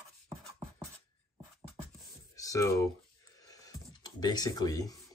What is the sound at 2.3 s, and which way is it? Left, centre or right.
Speech, centre.